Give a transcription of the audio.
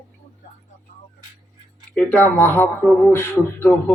এটা মহাপ্রভু শুদ্ধ।